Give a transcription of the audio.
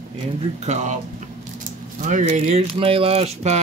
Andrew Copp. All right, here's my last pack.